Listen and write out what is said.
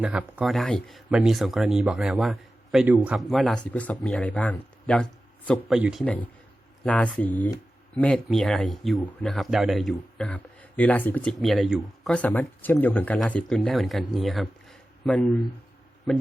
นะครับ ก็ได้มันมีสองกรณีบอกแล้วว่า ไปดูครับว่าราศีพฤษภมีอะไรบ้าง ดาวศุกร์ไปอยู่ที่ไหน ราศีเมษมีอะไรอยู่นะครับ ดาวใดอยู่นะครับ หรือราศีพิจิกมีอะไรอยู่ ก็สามารถเชื่อมโยงถึงกันราศีตุลได้เหมือนกันอย่างเงี้ยครับ มัน